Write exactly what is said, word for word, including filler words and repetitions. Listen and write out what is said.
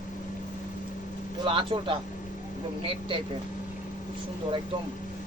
হলো আঁচলটা একদম নেট টাইপের, খুব সুন্দর একদম।